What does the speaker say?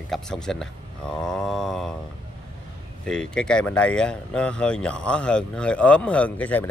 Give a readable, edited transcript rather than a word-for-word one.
Cặp song sinh nè. Thì cái cây bên đây á, nó hơi nhỏ hơn, nó hơi ốm hơn cái cây bên.